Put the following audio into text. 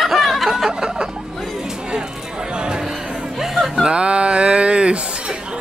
Nice.